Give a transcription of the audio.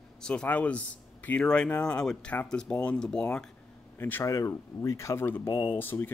So if I was Peter right now, I would tap this ball into the block and try to recover the ball so we can.